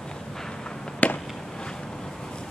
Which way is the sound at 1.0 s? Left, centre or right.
Left.